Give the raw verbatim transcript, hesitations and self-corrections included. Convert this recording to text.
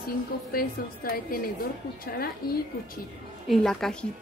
Cinco pesos, trae tenedor, cuchara y cuchillo. Y la cajita.